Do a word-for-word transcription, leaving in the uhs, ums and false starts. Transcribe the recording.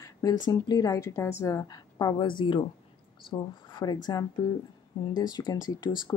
We'll simply write it as a power zero. So for example, in this you can see two square.